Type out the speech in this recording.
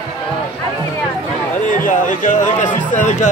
Allez, viens, avec la Suisse, avec la.